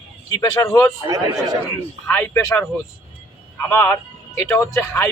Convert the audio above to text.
কি pressure hose? High pressure hose. আমার এটা হচ্ছে হাই।